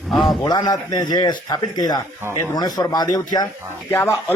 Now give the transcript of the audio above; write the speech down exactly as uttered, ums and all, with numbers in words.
અ, ભોળાનાથને જે સ્થાપિત કર્યા એ દ્રોણેશ્વર મહાદેવ થયા કે આવા.